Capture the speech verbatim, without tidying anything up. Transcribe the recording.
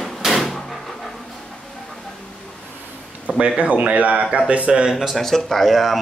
Đặc biệt cái thùng này là ca tê xê, nó sản xuất tại.